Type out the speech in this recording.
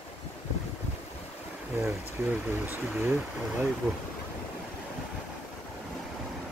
Evet, gördüğünüz gibi olay bu.